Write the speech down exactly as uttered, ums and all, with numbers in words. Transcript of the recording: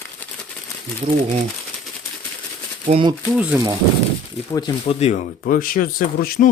Другу помутузимо і потім подивимось. Бо якщо це вручну.